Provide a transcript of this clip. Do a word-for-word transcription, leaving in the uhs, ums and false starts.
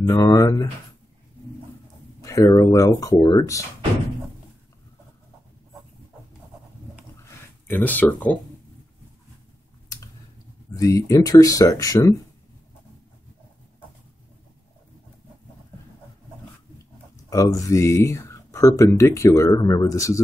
Non-parallel chords in a circle. The intersection of the perpendicular, remember this is